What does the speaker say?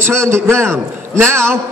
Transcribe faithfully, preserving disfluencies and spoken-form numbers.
Turned it round. Now.